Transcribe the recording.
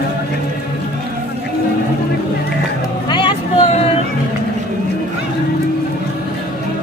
Hai Asbul.